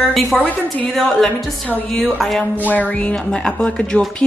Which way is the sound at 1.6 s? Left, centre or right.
Centre.